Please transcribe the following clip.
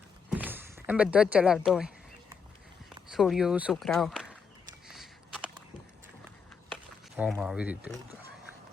એમ બધો જ ચલાવતો હોય, છોડીઓ, છોકરાઓ. હોમ આવી રીતે ઉતારે.